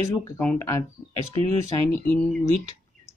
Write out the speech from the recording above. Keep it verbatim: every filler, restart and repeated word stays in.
Facebook account are exclusive sign in with.